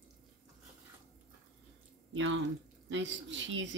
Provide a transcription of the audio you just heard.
Yum. Nice cheesy.